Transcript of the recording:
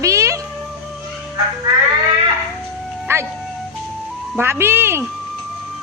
ভাবি, ভাবি।